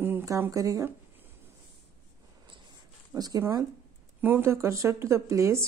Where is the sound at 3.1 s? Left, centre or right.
Right.